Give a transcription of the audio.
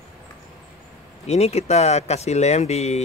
Ini kita kasih lem di